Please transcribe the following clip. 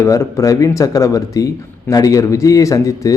பிரவீன் சக்கரவர்த்தி நடிகர் விஜயை சந்தித்து.